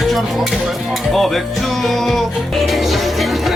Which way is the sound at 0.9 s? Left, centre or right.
Centre.